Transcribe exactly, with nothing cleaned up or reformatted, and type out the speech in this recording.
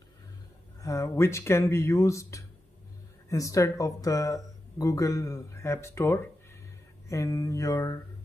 uh, which can be used instead of the Google App Store in your.